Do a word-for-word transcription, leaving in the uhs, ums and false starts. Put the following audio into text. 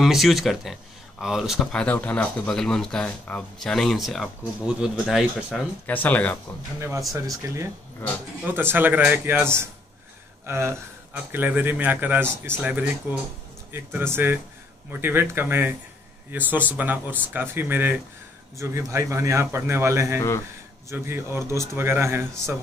Misuse करते हैं और उसका फ़ायदा उठाना आपके बगल में उनका है। आप जानेंगे इनसे। आपको बहुत बहुत बधाई प्रशांत, कैसा लगा आपको? धन्यवाद सर इसके लिए। हाँ। बहुत अच्छा लग रहा है कि आज आ, आपकी लाइब्रेरी में आकर आज इस लाइब्रेरी को एक तरह से मोटिवेट का मैं ये सोर्स बना और काफ़ी मेरे जो भी भाई बहन यहाँ पढ़ने वाले हैं, जो भी और दोस्त वगैरह हैं, सब।